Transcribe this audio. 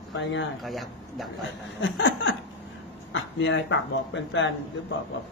ไปง่าย ก็อยากต่อยกันครับ อ่ะมีอะไรฝากบอกแฟนๆหรือบอก